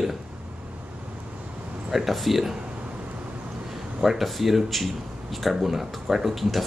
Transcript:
Quarta-feira. Quarta-feira eu tiro bicarbonato. Quarta ou quinta-feira.